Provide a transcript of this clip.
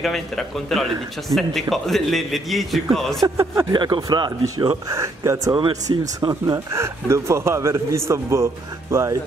Praticamente racconterò le 17 cose, le 10 cose. Ubriaco fradicio. Cazzo, Homer Simpson dopo aver visto Bo. Vai.